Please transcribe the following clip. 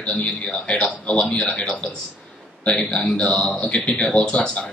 Nearly ahead of 1 year ahead of us, right? And GetMeCab also had started.